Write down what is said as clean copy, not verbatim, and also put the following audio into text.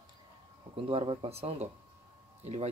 Quando o ar vai passando, ó, ele vai